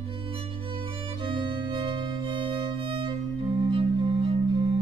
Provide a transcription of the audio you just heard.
(no speech)